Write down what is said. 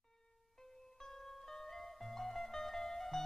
(no speech)